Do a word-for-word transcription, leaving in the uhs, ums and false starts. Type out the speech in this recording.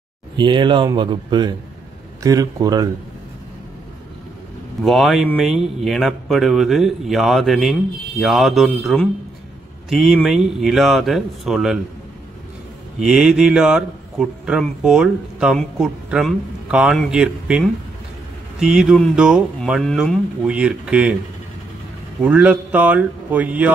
ஏழாம் வகுப்பு திருக்குறள். வாய்மை எனப்படுவது யாதெனின் யாதொன்றும் தீமை இலாத சொலல். ஏதிலார் குற்றம்போல் தம்குற்றம் காண்கிற்பின் தீதுண்டோ மன்னும் உயிர்க்கு. உள்ளத்தால் பொய்யா.